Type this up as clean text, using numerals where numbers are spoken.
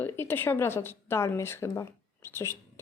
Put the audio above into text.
I to się obraca, to Dalm jest chyba. Czy coś.